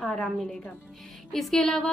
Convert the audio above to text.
आराम मिलेगा। इसके अलावा।